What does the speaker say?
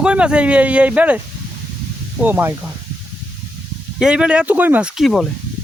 কই মাছ এই এই এই বেড়ে? ও মাই গড, এই বেড়ে এত কই মাছ কি বলে?